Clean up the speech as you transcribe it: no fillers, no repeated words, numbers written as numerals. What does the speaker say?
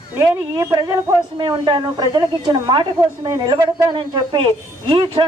నేను ఈ ప్రజల కోసమే ఉంటాను, ప్రజలకు ఇచ్చిన మాట కోసమే నిలబడతానని చెప్పి ఈ క్షణం.